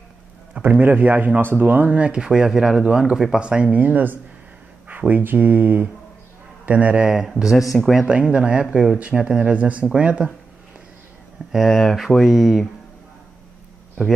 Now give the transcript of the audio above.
A primeira viagem nossa do ano, né, que foi a virada do ano, que eu fui passar em Minas, fui de Teneré 250 ainda, na época eu tinha a Teneré 250. Foi. Eu